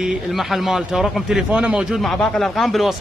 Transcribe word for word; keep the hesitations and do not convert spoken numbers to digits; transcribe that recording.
المحل مالته ورقم تليفونه موجود مع باقي الأرقام بالوصف.